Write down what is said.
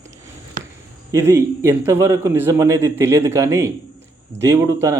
ఇది ఎంతవరకు నిజమనేది తెలియదు, కానీ దేవుడు తన